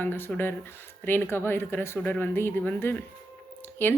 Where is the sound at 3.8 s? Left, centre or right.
Left.